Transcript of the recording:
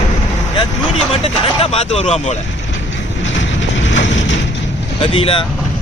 என் ஜூடியை மட்டும் கரெக்டா பார்த்து வருவான் போல. பாத்தீங்களா?